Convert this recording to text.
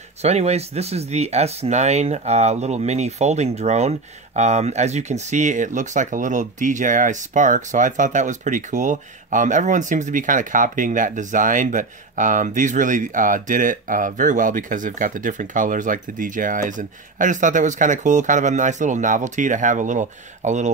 So anyways, this is the S9 little mini folding drone. As you can see, it looks like a little DJI Spark, so I thought that was pretty cool. Everyone seems to be kind of copying that design, but these really did it very well because they've got the different colors like the DJIs, and I just thought that was kind of cool, kind of a nice little novelty to have a little